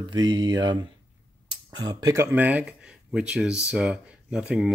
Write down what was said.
The pickup mag, which is nothing